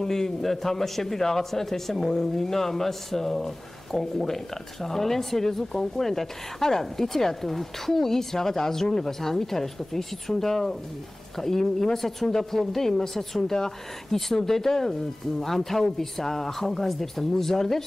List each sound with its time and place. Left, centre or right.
0.0 s a woman's voice: centre